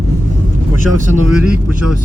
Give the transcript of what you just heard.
Почався новий рік, почався.